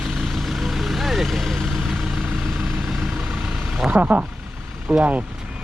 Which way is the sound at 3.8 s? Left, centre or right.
Right.